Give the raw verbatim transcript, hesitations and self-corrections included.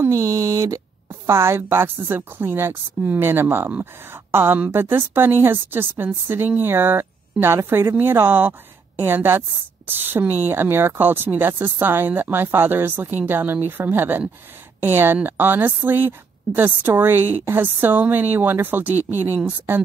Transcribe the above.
Need five boxes of Kleenex minimum. Um, but this bunny has just been sitting here, not afraid of me at all. And that's, to me, a miracle. To me, that's a sign that my father is looking down on me from heaven. And honestly, the story has so many wonderful deep meanings, and